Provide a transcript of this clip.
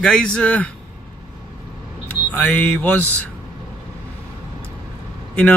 Guys, I was in a